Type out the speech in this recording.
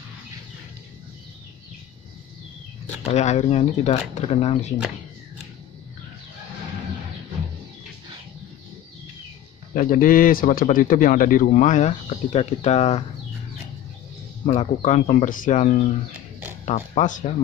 Supaya airnya ini tidak tergenang di sini. Ya, jadi sobat-sobat YouTube yang ada di rumah ya, ketika kita melakukan pembersihan tapas ya,